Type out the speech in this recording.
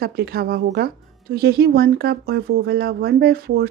Cup लिखा हुआ होगा, तो यही 1 कप और वो वाला 1/4।